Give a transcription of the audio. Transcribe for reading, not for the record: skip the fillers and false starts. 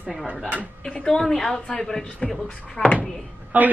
Thing I've ever done. It could go on the outside, but I just think it looks crappy. Oh.